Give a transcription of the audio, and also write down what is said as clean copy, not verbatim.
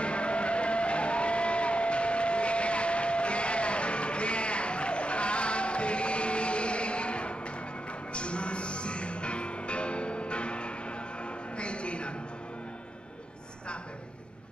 Yeah, I think to myself. Hey, Dina, stop everything.